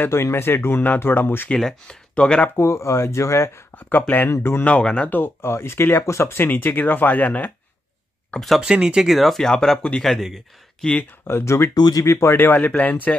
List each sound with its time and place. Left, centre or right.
0.1 s speech: left
1.6 s speech: centre
2.1 s speech: centre
2.5 s speech: left
4.3 s speech: left
4.6 s speech: centre
5.1 s speech: left
8.5 s speech: centre
10.8 s speech: centre
11.2 s speech: left
12.3 s speech: left